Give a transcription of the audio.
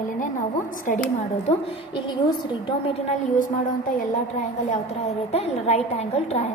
ನಾವು ಸ್ಟಡಿ ಮಾಡೋದು. ಇಲ್ಲಿ ಟ್ರಿಗ್ನೋಮೆಟ್ರಿನಲ್ಲಿ ಯೂಸ್ ಮಾಡುವಂಥ ಎಲ್ಲ ಟ್ರಯಾಂಗಲ್ ಯಾವ ಥರ ಇರುತ್ತೆ? Right angle.